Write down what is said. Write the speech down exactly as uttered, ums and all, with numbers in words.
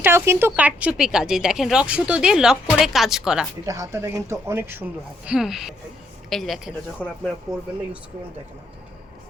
এটাও কিন্তু কাটচুপি কাজ, এই দেখেন রক সুতো দিয়ে লক করে কাজ করা। এটা হাতাটা কিন্তু অনেক সুন্দর হাতা। হুম, এই যে দেখেন, এটা যখন আপনারা পরবেন না, ইউজ করবেন, দেখেন হাতাটা।